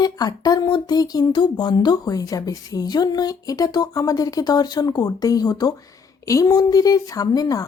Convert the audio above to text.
8টার মধ্যেই কিন্তু বন্ধ হয়ে যাবে, সেই জন্যই এটা তো আমাদেরকে দর্শন করতেই হতো। এই মন্দিরের সামনে না।